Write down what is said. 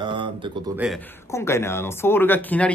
ってことで、今回ね、ソールがきなり。